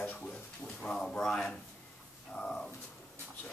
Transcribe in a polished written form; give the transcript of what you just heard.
With Ron O'Brien. So.